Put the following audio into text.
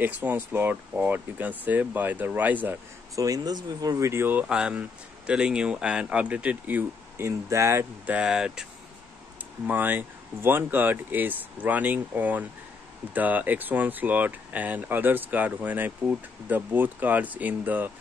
X1 slot, or you can say by the riser. So in this before video I am telling you and updated you in that my one card is running on the X1 slot and others card, when I put the both cards in the